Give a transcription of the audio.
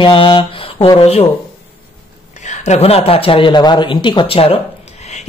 ఓ రోజు రఘునాథాచార్యుల వారు ఇంటికి వచ్చారు.